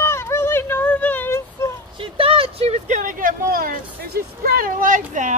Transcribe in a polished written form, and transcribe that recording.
Really nervous. She thought she was going to get more, and she spread her legs out.